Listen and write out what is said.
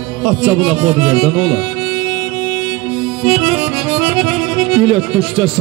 Atca buna xod ver də nə olar? İl ötdükcə.